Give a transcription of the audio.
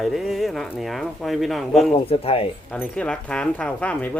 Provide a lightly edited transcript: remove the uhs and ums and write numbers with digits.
เด้เนาะนี่เอาพ่อพี่น้องเบิ่ง โค้งสุดท้าย อันนี้คือหลักฐานเท้าความให้เบิ่ง